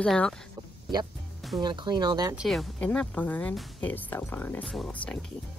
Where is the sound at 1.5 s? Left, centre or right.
Centre.